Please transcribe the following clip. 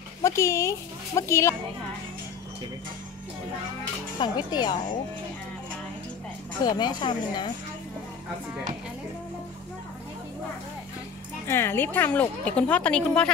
เมื่อกี้เรา สั่งก๋วยเตี๋ยว เผื่อแม่ชามนึงนะ รีบทำลูกเดี๋ยวคุณพ่อตอนนี้คุณพ่อทำ